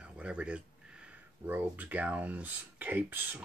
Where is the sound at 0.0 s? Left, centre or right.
Centre.